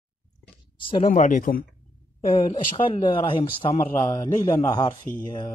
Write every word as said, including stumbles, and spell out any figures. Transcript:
السلام عليكم. آه، الأشغال راهي مستمرة ليل نهار في.